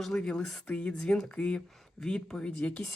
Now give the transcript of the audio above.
Можливі листи, дзвінки, відповіді, якісь.